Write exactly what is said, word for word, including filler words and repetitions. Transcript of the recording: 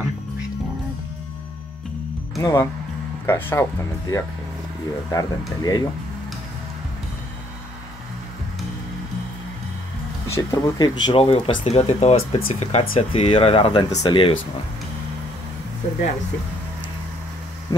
Nu va, ką, šaukštą direkt į verdantį aliejų. Šiaip turbūt, kaip žiūrovai jau pastebėjo, tai tavo specifikacija tai yra verdantis aliejus man. Svarbiausiai.